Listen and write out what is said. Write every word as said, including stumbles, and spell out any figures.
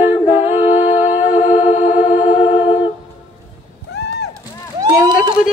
軽音楽部。